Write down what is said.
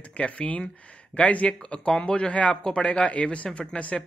Caffeine. Guys ये combo जो है आपको पड़ेगा एविसम फिटनेस से।